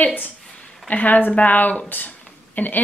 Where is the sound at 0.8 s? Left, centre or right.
Left.